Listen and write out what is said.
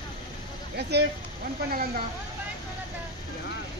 Receive, 1 point Nalanda.